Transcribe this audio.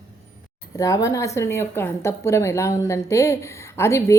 రావణాసురుని యొక్క అంతఃపురం ఎలా ఉందంటే అది.